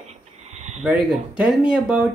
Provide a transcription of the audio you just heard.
Very good. Tell me about